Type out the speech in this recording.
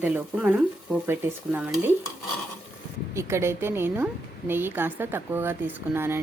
లోపు మనం పోపు పెట్టేసుకుందామండి. ఇక్కడైతే నేను నెయ్యి కాస్త తక్కువగా తీసుకున్నానండి.